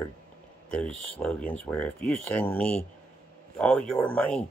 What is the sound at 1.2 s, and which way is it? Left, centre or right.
Speech, centre.